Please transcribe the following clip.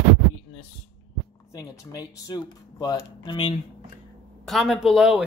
eating this thing of tomato soup. But, I mean, comment below.